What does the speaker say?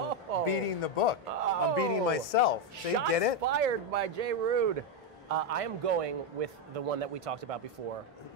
Beating the book. I'm beating myself. See, get it? Shots fired by Jay Rood. I am going with the one that we talked about before.